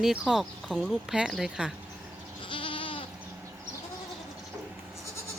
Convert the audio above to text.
นี่คอกของลูกแพะเลยค่ะ